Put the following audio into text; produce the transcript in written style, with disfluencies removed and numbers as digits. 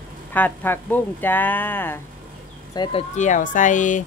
ผัดผักบุ้งจ้า ใส่เต้าเจี้ยว ใส่